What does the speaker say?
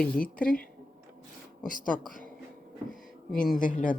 Літри. Ось так він виглядає.